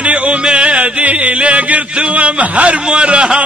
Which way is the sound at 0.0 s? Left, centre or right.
Right.